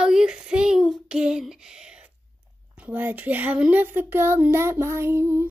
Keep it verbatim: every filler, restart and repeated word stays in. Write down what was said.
You thinking? Why'd you have another girl not mine?